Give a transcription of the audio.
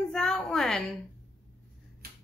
That one.